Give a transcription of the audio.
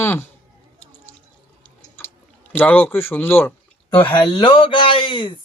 দেখো কি সুন্দর। তো হ্যালো গাইস।